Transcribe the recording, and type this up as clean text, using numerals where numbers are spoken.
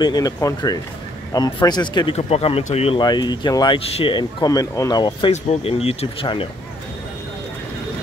In the country. I'm Francis K. Coming to you live. You can like, share, and comment on our Facebook and YouTube channel.